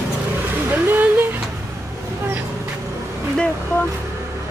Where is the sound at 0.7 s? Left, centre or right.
Right.